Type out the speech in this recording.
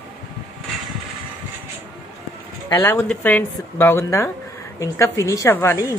ఎలా ఉంది ఫ్రెండ్స్, బాగుందా? ఇంకా ఫినిష్ అవ్వాలి.